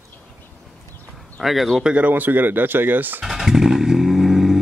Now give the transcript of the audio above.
Alright guys, we'll pick it up once we get a Dutch, I guess.